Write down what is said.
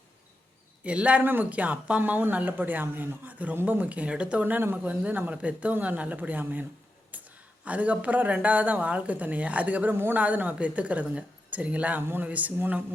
எல்லாருமே முக்கியம். அப்பா அம்மாவும் நல்லபடியாக அமையணும், அது ரொம்ப முக்கியம். எடுத்த உடனே நமக்கு வந்து நம்மளை பெற்றவங்க நல்லபடியாக அமையணும். அதுக்கப்புறம் ரெண்டாவது தான் வாழ்க்கை துணையை, அதுக்கப்புறம் மூணாவது நம்ம பெற்றுக்கிறதுங்க. சரிங்களா? மூணு.